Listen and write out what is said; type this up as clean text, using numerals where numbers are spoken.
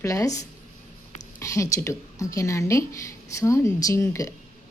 Plus H2. ఓకేనా అండి? So zinc.